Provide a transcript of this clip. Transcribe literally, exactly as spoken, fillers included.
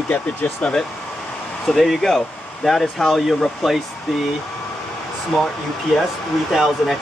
Get the gist of it. So there you go. That is how you replace the Smart U P S three thousand X.